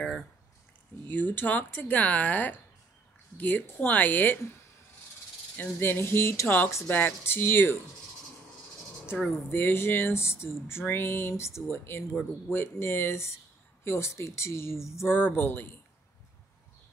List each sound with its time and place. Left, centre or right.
1.1 s speech: left
5.6 s speech: left
9.5 s a sound: left
15.0 s speech: left